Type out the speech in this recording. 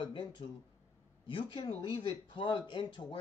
Into, you can leave it plugged into where.